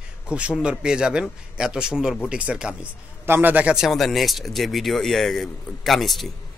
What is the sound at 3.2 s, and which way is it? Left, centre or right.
Speech, right.